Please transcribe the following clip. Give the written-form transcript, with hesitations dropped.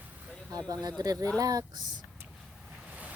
Habang nagre-relax.